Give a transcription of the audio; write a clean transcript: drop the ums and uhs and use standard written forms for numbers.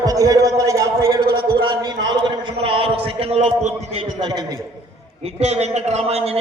1750 అడుగుల దూరాన్ని 4 నిమిషముల 6 సెకండ్లలో పూర్తి చేయడం జరిగింది. ఇట్టే వెంకటరామాంజనేయ.